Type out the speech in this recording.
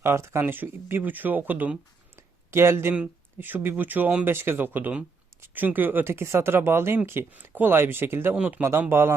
Artık hani şu bir buçuğu okudum. Geldim şu bir buçuğu 15 kez okudum. Çünkü öteki satıra bağlıyım ki kolay bir şekilde unutmadan bağlan.